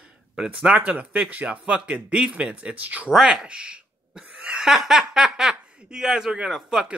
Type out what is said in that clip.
But it's not going to fix your fucking defense. It's trash. You guys are going to fucking